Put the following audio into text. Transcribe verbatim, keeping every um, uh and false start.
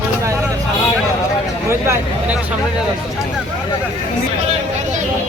রোহিত ভাই, এটাকে সামনে নিয়ে যান।